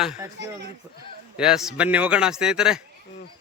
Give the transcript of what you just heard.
S, ಬನ್ನಿ ಹೋಗೋಣ ಸ್ನೇಹಿತರೆ.